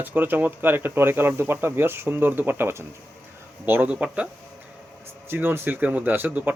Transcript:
করে চমৎকার একটা টরে কালার দুপাট্টা, বিয়ার সুন্দর দুপাট্টা পাচ্ছেন, বড় দুপাট্টা, চিনন সিল্কের মধ্যে আছে দুপাট্টা।